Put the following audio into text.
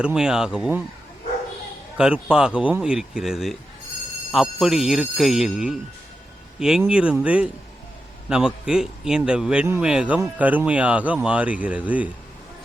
கருமையாகவும் கருப்பாகவும் இருக்கிறது. அப்படி இருக்கையில் எங்கிருந்து நமக்கு இந்த வெண்மேகம் கருமையாக மாறுகிறது?